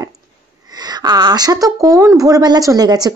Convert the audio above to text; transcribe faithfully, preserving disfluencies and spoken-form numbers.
আশা তো কোন ভোরবেলা চলে গেছে।